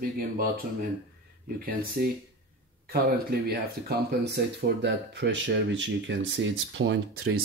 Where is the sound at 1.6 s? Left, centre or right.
Right.